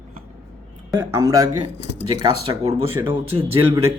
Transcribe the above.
আমরা আগে যে কাজটা করব সেটা হচ্ছে জেল ব্রেক।